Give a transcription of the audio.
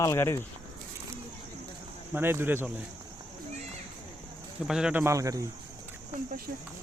মালগাড়ির মানে দূরে চলে, এ পাশে একটা মালগাড়ি। কোন পাশে?